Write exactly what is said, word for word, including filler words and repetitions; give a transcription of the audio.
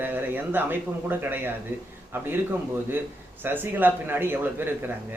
வேற எந்த அமைப்பும் கூட கிடையாது. அப்படி இருக்கும்போது சசிகலா பின்னாடி எவ்வளவு பேர் இருக்கிறாங்க?